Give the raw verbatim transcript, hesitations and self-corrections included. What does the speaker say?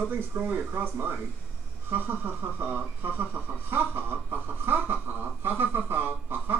Something scrolling across mine. Ha ha ha ha ha ha ha ha ha ha ha ha ha ha ha ha ha ha ha ha.